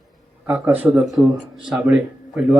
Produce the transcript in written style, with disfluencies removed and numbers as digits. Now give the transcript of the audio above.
Kakaso Dattu Sable पैलवान.